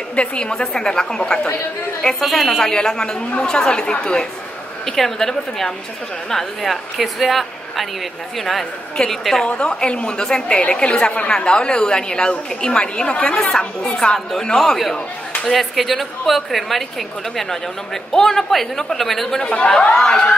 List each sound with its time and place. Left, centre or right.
0.1 s a woman's voice: left
2.1 s a woman's voice: centre
9.5 s a woman's voice: centre
15.4 s a woman's voice: centre
18.1 s a woman's voice: centre
19.4 s speech: left